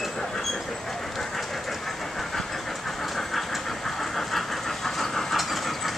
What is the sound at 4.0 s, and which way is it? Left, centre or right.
Vehicle, centre.